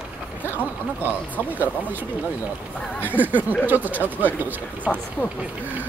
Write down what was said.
なんか寒いからあんまり一生懸命投げてなかったです。もうちょっとちゃんと投げてほしかったです。あ、そう。